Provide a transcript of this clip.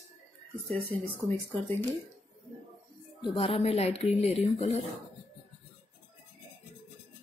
इस तरह से हम इसको मिक्स कर देंगे। दोबारा मैं लाइट ग्रीन ले रही हूँ कलर।